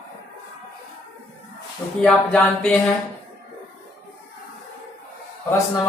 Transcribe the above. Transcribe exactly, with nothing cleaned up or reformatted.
क्योंकि आप जानते हैं प्रश्न।